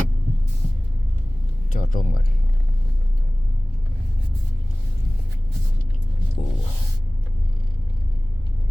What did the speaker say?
ຈອดร่มก่อน โอ้